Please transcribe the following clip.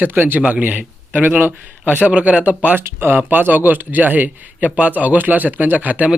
शेतकऱ्यांची मागणी आहे. तर मित्रांनो, अशा प्रकारे आता 5 ऑगस्ट जे आहे, या 5 ऑगस्टला शेतकऱ्यांच्या खात्यामध्ये.